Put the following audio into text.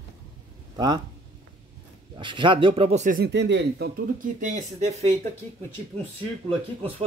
Tá? Acho que já deu para vocês entenderem. Então tudo que tem esse defeito aqui, com tipo um círculo aqui, como se fosse